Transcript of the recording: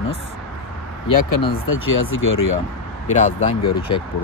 Yakınızda cihazı görüyor. Birazdan görecek burada.